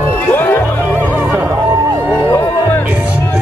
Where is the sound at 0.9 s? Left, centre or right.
Right.